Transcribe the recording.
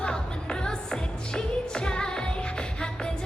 มันรู้สึกชี้ใจ หากเป็น